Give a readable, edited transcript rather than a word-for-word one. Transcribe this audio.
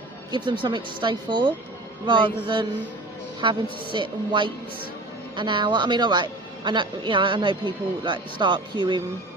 Give them something to stay for, rather than having to sit and wait an hour. I mean, all right, I know, you know, I know people like start queuing.